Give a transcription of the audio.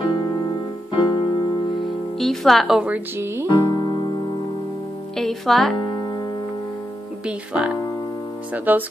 E flat over G, A flat, B flat. So those